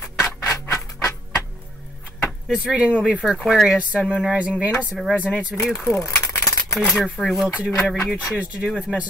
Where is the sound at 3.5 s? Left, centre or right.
Centre.